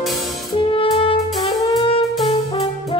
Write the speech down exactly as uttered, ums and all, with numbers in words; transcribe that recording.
(no speech)